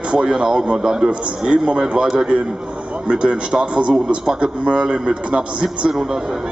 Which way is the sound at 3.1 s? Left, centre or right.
Right.